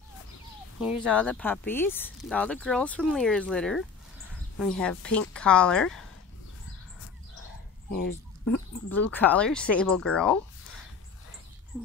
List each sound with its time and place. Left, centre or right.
0.7 s speech: centre
8.5 s speech: left
8.9 s speech: centre